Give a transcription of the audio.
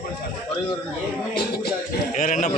வேறு என்ன?